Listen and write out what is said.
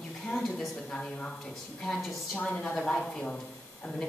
You can't do this with nonlinear optics. You can't just shine another light field and manipulate.